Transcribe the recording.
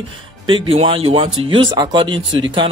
Pick the one you want to use according to the kind